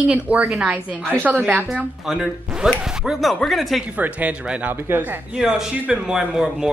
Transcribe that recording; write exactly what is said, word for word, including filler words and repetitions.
And organizing. Should we show the bathroom? Under, let, we're, no, we're gonna take you for a tangent right now because, okay. You know, she's been more and more and more.